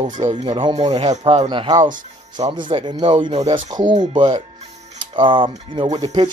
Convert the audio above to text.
So, you know, the homeowner have pride in their house. So I'm just letting them know, you know, that's cool, but, you know, with the picture.